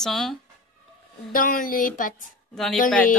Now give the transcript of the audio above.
Sont dans les pâtes. Dans les pâtes.